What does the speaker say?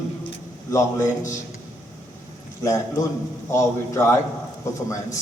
Long Range และรุ่น All Wheel Drive Performance.